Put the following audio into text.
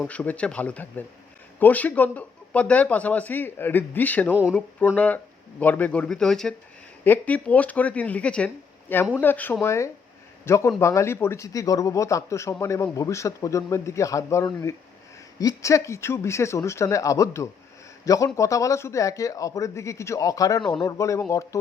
শুভেচ্ছা, ভালো থাকবেন। কৌশিক গঙ্গোপাধ্যায়ের পাশাপাশি ঋদ্ধি সেনও অনুপ্রেরণা গর্বে গর্বিত হয়েছেন। একটি পোস্ট করে তিনি লিখেছেন, এমন এক সময়ে যখন বাঙালি পরিচিতি, গর্ববোধ, আত্মসম্মান এবং ভবিষ্যৎ প্রজন্মের দিকে হাত বাড়ানোর ইচ্ছা কিছু বিশেষ অনুষ্ঠানে আবদ্ধ, যখন কথা বলা শুধু একে অপরের দিকে কিছু অকারণ, অনর্গল এবং অর্থ।